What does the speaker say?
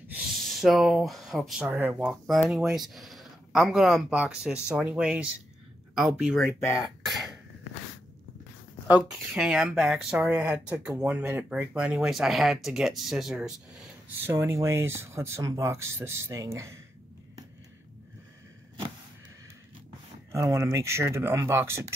So, oh, sorry I walked, but anyways, I'm gonna unbox this. So anyways, I'll be right back. Okay, I'm back. Sorry I had to take a 1 minute break, but anyways, I had to get scissors. So anyways, let's unbox this thing. I don't want to make sure to unbox it.